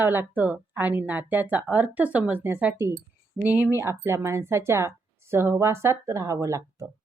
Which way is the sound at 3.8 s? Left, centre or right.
Right.